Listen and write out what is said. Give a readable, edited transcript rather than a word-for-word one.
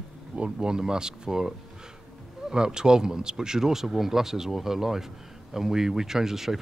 Worn the mask for about 12 months, but she'd also worn glasses all her life. And we changed the shape.